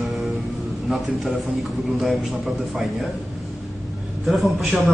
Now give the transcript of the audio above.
Na tym telefoniku wyglądają już naprawdę fajnie. Telefon posiada